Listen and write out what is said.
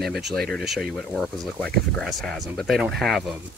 Image later to show you what auricles look like if a grass has them, but they don't have them.